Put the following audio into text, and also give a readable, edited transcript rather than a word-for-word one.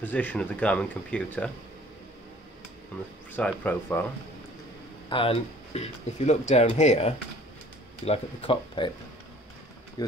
Position of the Garmin computer on the side profile, and if you look down here, if you look at the cockpit, you'll